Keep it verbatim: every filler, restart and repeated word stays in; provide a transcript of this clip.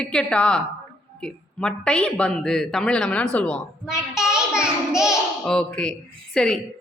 கிரிக்கெட்டா? Okay, மட்டை பந்து. தமிழில் நம்ம என்னன்னு சொல்லுவோம்? மட்டை பந்து. ஓகே, சரி.